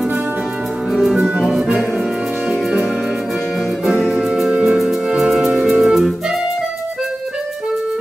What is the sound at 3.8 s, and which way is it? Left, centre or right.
Music, centre.